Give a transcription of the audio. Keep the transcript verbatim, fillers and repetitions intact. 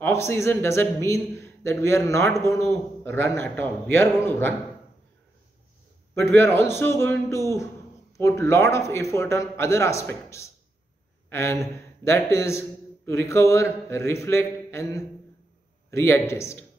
Off season doesn't mean that we are not going to run at all. We are going to run, but we are also going to put a lot of effort on other aspects, and that is to recover, reflect and readjust.